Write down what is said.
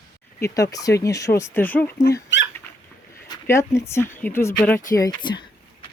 І так, сьогодні 6 жовтня, п'ятниця, іду збирати яйця.